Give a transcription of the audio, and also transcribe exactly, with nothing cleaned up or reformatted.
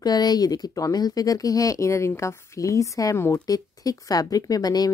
Colour है। ये देखिए टॉमी हिलफिगर के हैं, इनर इनका फ्लीस है, मोटे थिक फैब्रिक में बने हुए।